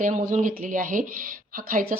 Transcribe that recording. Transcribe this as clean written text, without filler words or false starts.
मोजून घेतलेली आहे. हा खायचा.